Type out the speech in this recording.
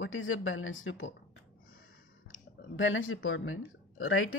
What is a balance report? Balance report means writing.